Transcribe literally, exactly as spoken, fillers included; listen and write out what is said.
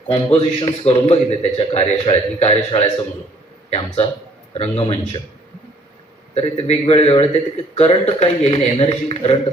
कॉम्पोजिशन्स करून बघितले त्याच्या कार्यशाळेत. ही कार्यशाळा आहे समजू, हे आमचा रंगमंच. तर इथे वेगवेगळे वेगळे ते करंट काही येईल, एनर्जी करंट.